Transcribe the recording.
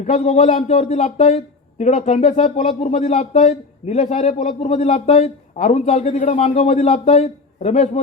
विकास गोगावले आमच्यावरती लादतायत, तिकडं कळंबे साहेब पोलादपूरमध्ये लादतायत, निलेश आर्य पोलादपूरमध्ये लादतायत, अरुण चालके तिकडे माणगावमध्ये लादतायत, रमेश.